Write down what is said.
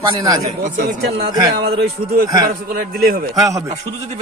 পানি না যায়। মিক্সচার না দিলে আমাদের ওই শুধু ওই কপার অক্সিক্লোরাইড দিলেই হবে। হ্যাঁ, হবে। শুধু যদি।